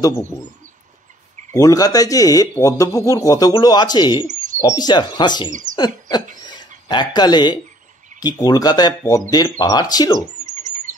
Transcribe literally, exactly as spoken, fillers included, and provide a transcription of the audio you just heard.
পদ্মপুকুর। কলকাতায় যে পদ্মপুকুর কতগুলো আছে, অফিসার হাসেন। এককালে কি কলকাতায় পদ্মের পাহাড় ছিল?